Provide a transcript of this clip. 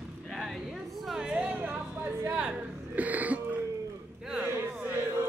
É isso aí, rapaziada.